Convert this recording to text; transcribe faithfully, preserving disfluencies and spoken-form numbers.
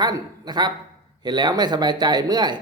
ท่านนะครับ เห็นแล้วไม่สบายใจเมื่อ